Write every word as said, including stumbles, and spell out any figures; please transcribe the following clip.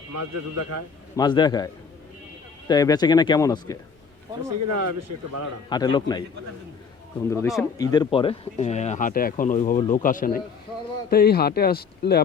মাছ দিয়ে দুধ খায়। মাছ দেখায়। তাই বেচে কিনা কেমন আজকে? বেশি কিনা বেশি একটু ভালো না। হাটে লোক নাই। তো বন্ধুরা দেখছেন, ঈদের পরে আহ, হাটে এখন ওইভাবে লোক আসে নাই। তো এই হাটে আসলে।